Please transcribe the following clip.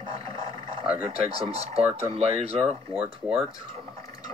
I could take some Spartan laser, wart wart.